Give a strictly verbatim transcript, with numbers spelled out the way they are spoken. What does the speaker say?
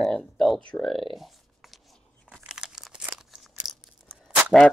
And Beltre. Not